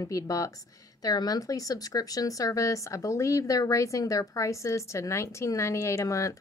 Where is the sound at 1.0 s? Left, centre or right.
Left.